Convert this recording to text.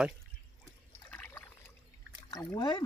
Quế.